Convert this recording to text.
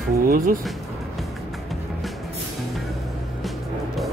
Parafusos.